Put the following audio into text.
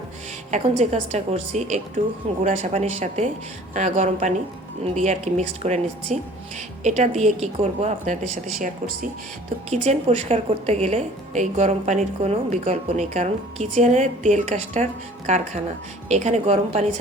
এখন যে কাজটা করছি, একটু গুঁড়া সাবানের সাথে গরম পানি দিয়ে আর কি মিক্সড করে নিচ্ছি। এটা দিয়ে কি করব আপনাদের সাথে শেয়ার করছি। তো কিচেন পরিষ্কার করতে গেলে এই গরম পানির কোনো বিকল্প নেই, কারণ কিচেনের তেল কাজটার কারখানা, এখানে গরম পানি।